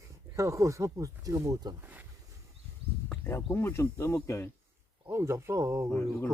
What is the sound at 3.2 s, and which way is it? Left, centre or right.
Speech, left.